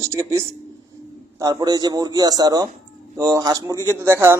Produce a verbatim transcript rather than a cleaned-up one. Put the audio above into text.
টাকা পিস। তারপরে এই যে মুরগি আছে আরো, তো হাঁস মুরগি কিন্তু দেখান।